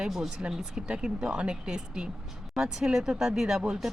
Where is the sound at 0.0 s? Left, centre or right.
Centre.